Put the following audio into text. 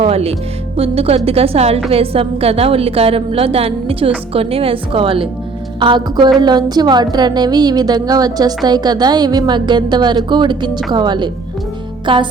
ముందు కొద్దిగా సాల్ట్ వేసాం కదా ఉల్లికారంలో, దాన్ని చూసుకొని వేసుకోవాలి. ఆకుకూరలోంచి వాటర్ అనేవి ఈ విధంగా వచ్చేస్తాయి కదా, ఇవి మగ్గేంత వరకు ఉడికించుకోవాలి.